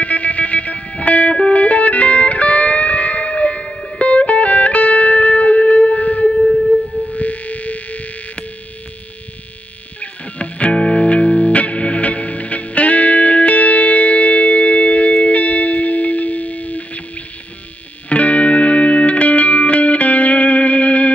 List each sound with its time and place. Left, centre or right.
0.0 s music: left
6.3 s music: centre
7.1 s music: left
9.9 s music: left
18.1 s music: left